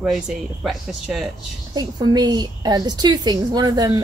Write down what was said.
Rosie of Breakfast Church? I think for me, there's two things. One of them